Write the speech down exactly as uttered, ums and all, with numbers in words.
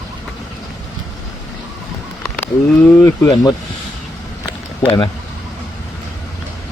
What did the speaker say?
เอ้ยเปื้อนหมด ป่วยไหม